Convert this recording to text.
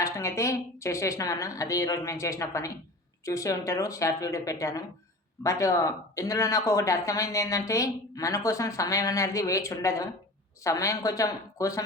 Plastering అయితే చేసేసినామన్న. అదే ఈరోజు మేము చేసిన పని. చూసే ఉంటారు, షార్ట్ వీడియో పెట్టాను. బట్ ఇందులో నాకు ఒకటి అర్థమైంది ఏంటంటే, మన కోసం సమయం అనేది వేచి ఉండదు. సమయం కొంచెం కోసం.